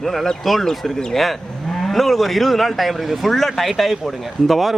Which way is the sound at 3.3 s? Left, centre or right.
Centre.